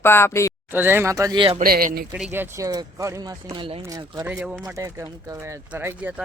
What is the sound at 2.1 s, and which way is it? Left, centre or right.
Speech, centre.